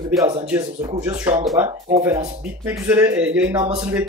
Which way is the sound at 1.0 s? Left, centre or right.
Centre.